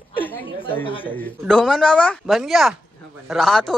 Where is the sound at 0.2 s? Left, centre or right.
Centre.